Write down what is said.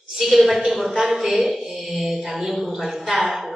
Sí que me parece importante también puntualizar,